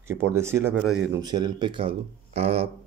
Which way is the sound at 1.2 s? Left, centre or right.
Centre.